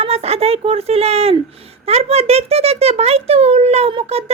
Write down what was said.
নামাজ আদায় করছিলেন। তারপর দেখতে দেখতে বাইতুল্লাহ।